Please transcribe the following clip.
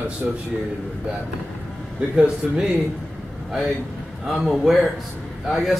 Associated with Batman, because to me, I'm aware. I guess.